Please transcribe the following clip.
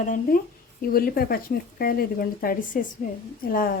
కదండి. ఈ ఉల్లిపాయ పచ్చిమిరపకాయలు ఇదిగోండి తడిసేసి ఇలా.